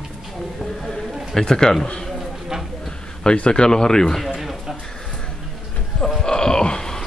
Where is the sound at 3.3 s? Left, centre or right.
Left.